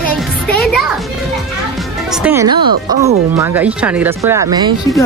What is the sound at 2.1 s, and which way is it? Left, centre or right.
Speech, centre.